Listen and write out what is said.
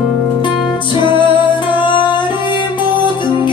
차라리 모든.